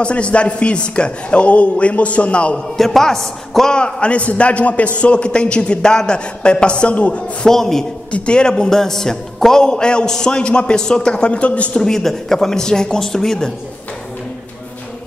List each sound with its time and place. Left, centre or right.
0.0 s a man's voice: left
2.8 s a man's voice: centre
3.7 s a man's voice: left
7.4 s a man's voice: centre
8.1 s a man's voice: centre
11.8 s a man's voice: centre